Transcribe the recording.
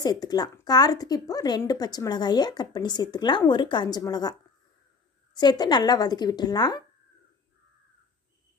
சேர்த்துக்கலாம். காரத்துக்கு இப்போ 2 பச்சை மிளகாயை கட் பண்ணி சேர்த்துக்கலாம். ஒரு காஞ்ச மிளகா சேர்த்து நல்லா வதக்கி விட்டுடலாம்.